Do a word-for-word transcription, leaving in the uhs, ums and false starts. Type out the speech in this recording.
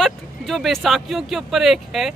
जो बैसाखियों के ऊपर एक है।